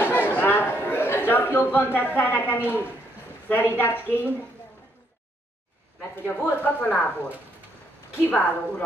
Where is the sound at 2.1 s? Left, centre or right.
Left.